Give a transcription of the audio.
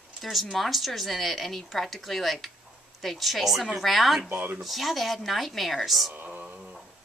There's monsters in it, and he practically, like, they chase them around. It bothered him. Yeah, they had nightmares.